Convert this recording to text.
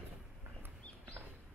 (no speech)